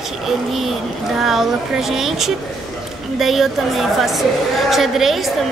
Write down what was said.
Ele dá aula pra gente, daí eu também faço xadrez também.